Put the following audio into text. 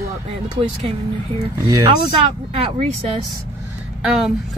Up and the police came in here. Yes. I was out at recess.